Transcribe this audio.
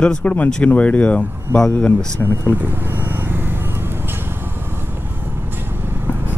Mirrors కూడా మంచిగా వైడ్గా బాగా కనిపిస్తున్నాయి వెనకాలకి.